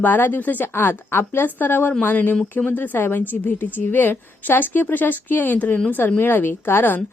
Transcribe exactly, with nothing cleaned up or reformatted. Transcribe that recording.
बारा दिवसाच्या आत आपल्या स्तरावर माननीय मुख्यमंत्री साहेबांची भेटीची वेळ शासकीय प्रशासकीय यंत्रणेनुसार मिळावी, कारण.